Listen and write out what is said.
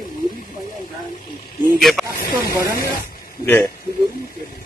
Nggih, Pak. Nggih.